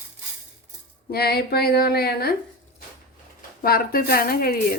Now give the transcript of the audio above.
ഞാൻ ഇപ്പം ഇതുപോലെയാണ് വറുത്തിട്ടാണ് കഴുകിയത്.